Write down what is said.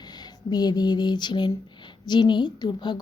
বিয়ে দিয়ে দিয়েছিলেন, যিনি দুর্ভাগ্য।